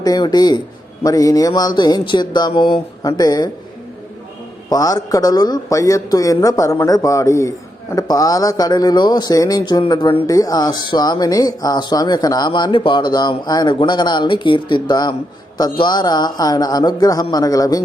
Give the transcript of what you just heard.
ఏమిటి? మరి ఈ నియమాలతో ఏం చేద్దాము అంటే పార్కడలుల్ పయ్యత్తు ఎన్న పరమని పాడి, అంటే పాలకడలిలో శయనించున్నటువంటి ఆ స్వామిని, ఆ స్వామి యొక్క నామాన్ని పాడుదాం, ఆయన గుణగణాలని కీర్తిద్దాం. తద్వారా ఆయన అనుగ్రహం మనకు.